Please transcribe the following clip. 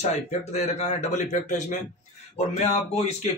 अच्छा इफेक्ट दे रखा है, डबल इफेक्ट है इसमें। और मैं आपको इसके